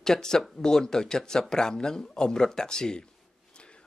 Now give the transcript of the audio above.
74ទៅ75ហ្នឹងអ៊ំរត់តាក់ស៊ី។